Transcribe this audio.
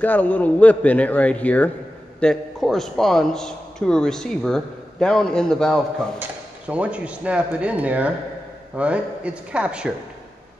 Got a little lip in it right here that corresponds to a receiver down in the valve cover. So once you snap it in there, all right, it's captured.